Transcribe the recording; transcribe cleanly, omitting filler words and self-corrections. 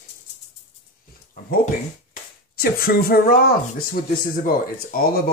I'm hoping to prove her wrong. This is what this is about. It's all about.